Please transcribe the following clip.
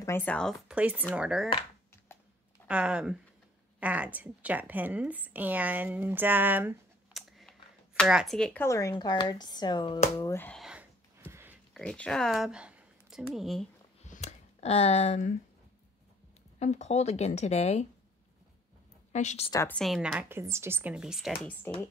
Myself placed an order at JetPens and forgot to get coloring cards, so great job to me. I'm cold again today. I should stop saying that because it's just going to be steady state.